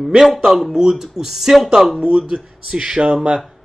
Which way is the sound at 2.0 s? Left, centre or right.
Right.